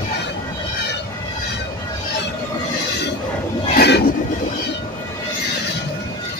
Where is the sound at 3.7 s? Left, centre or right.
Left.